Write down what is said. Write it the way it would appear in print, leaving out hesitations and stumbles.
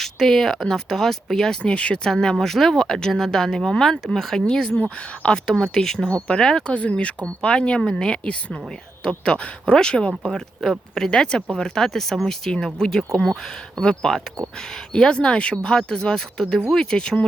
Нафтогаз пояснює, що це неможливо, адже на даний момент механізму автоматичного переказу між компаніями не існує. Тобто гроші вам прийдеться повертати самостійно в будь-якому випадку. Я знаю, що багато з вас хто дивується, чому.